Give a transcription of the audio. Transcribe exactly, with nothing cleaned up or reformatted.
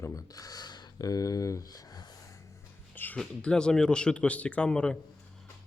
Для заміру швидкості камери.